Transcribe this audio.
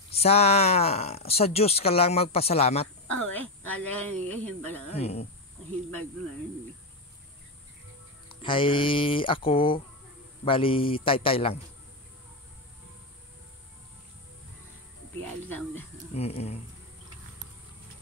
Sa Diyos ka lang magpasalamat. Oo, eh, kala niya himbal. Himbal ko. Hay ako, bali, taytay lang.